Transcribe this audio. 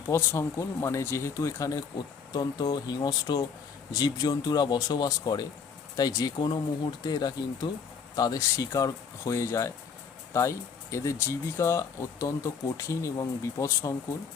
বিপদসংকুল মানে যেহেতু এখানে অত্যন্ত হিংস্র জীবজন্তুরা বসবাস করে, তাই যে কোনো মুহূর্তে এরা কিন্তু তাদের শিকার হয়ে যায়। তাই এদের জীবিকা অত্যন্ত কঠিন এবং বিপদসংকুল।